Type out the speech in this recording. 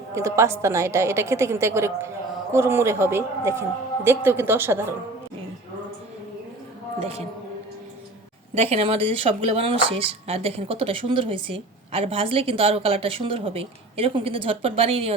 কিন্তু পাস্তা না, এটা এটা খেতে কিন্তু একবারে কুড়মুড়ে হবে। দেখেন দেখতেও কিন্তু অসাধারণ। দেখেন দেখেন আমার এই সবগুলো বানানো শেষ, আর দেখেন কতটা সুন্দর হয়েছে। আর ভাজলে কিন্তু আরও কালারটা সুন্দর হবে। এরকম কিন্তু ঝটপট বানিয়ে নেওয়া।